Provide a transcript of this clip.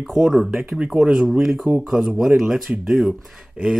Decky Recorder is really cool because what it lets you do is